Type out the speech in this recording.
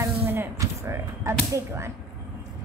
I'm gonna prefer a big one.